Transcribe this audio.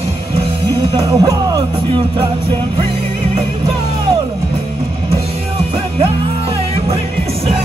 You don't want your touch and people. You tonight, please.